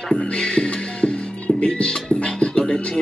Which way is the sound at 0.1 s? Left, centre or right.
Left.